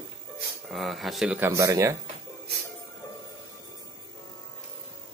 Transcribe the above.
Hasil gambarnya.